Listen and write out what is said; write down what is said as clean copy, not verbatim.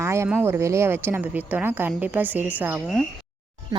நியாயமாக ஒரு விலையை வச்சு நம்ம விற்றோன்னா கண்டிப்பாக சேல்ஸ் ஆகும்.